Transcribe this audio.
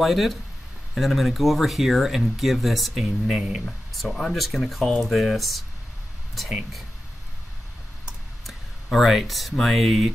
And then I'm going to go over here and give this a name. So I'm just going to call this tank. All right, my